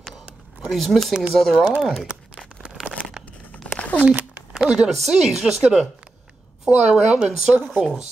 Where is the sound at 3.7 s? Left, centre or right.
Left.